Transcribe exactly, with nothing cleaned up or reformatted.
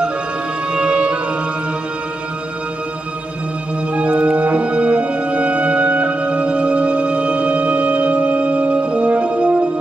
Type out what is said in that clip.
(no speech)